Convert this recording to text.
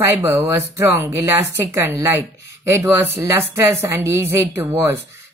Fiber was strong, elastic and light. It was lustrous and easy to wash.